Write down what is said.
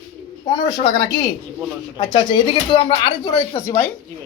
1500 টাকা নাকি? জি, 1500 টাকা। আচ্ছা, এদিকে তো আমরা আরেক জোড়া দেখতেছি ভাই। জি ভাই।